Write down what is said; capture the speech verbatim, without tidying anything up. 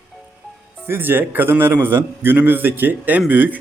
Sizce kadınlarımızın günümüzdeki en büyük